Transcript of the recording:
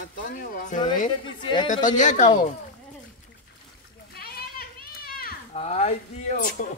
Antonio va. Sí. Este es Toñeca, vos. Ay, Dios.